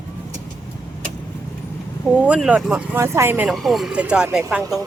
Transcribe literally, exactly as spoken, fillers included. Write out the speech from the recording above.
พูนรถมอมอไซค์แม่น้องภูมิจะจอดไว้ฝั่งตรง